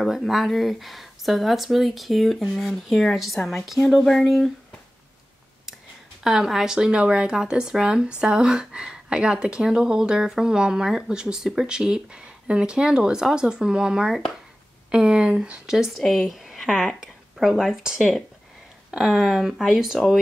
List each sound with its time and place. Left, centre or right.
0.0 s speech: centre
6.2 s speech: centre